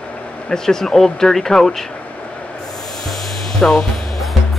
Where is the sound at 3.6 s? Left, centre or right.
Centre.